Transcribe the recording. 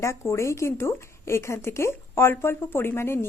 করেই কিন্তু এখান থেকে অল্প অল্প পরিমাণে।